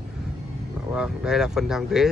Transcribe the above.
Vâng, đây là phần hàng ghế.